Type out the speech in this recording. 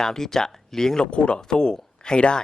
ามที่จะเลี้ยงหลบคู่ต่อสู้ให้ได้